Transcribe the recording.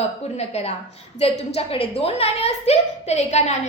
पूर्ण करा. जर तुमच्याकडे दोन नाणे असतील तर एका नाणे.